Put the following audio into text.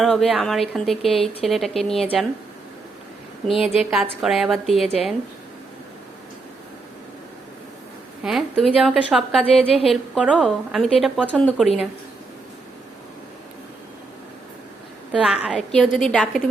হবে আমার এখান থেকে এই ছেলেটাকে নিয়ে যান, নিয়ে যে কাজ করায় আবার দিয়ে যান। হ্যাঁ, তুমি যে আমাকে সব কাজে যে হেল্প করো, আমি তো এটা পছন্দ করি না। তো কেউ যদি ডাকে তুমি।